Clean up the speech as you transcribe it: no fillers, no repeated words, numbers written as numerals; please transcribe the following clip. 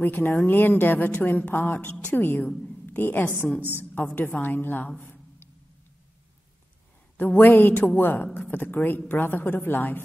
We can only endeavor to impart to you the essence of divine love. The way to work for the great brotherhood of life.